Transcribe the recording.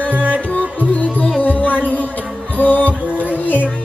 รบกวนขอให้